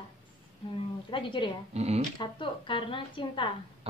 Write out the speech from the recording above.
Kita jujur ya. Satu, karena cinta.